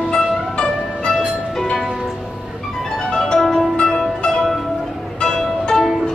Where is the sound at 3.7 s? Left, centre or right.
Centre.